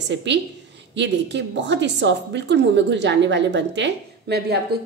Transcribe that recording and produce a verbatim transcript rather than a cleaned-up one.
Recipe. ये देखिए बहुत ही सॉफ्ट, बिल्कुल मुंह में घुल जाने वाले बनते हैं। मैं भी आपको।